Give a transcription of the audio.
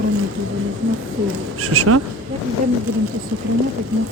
Що? Як де ми будемо то сохраняти, як нас